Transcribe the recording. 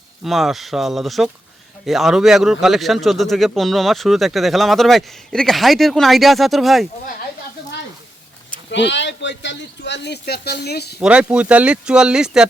মাশাআল্লাহ। দর্শক, এই আরবি অ্যাগ্রোর কালেকশন 14 থেকে 15 মাস। শুরুতে একটা দেখালাম। আতর ভাই, এটা কি হাইটের কোনো আইডিয়া আছে আতর ভাই? ও ভাই, হাইট আছে ভাই, প্রায় 45, 44, 43। প্রায় 45, 44।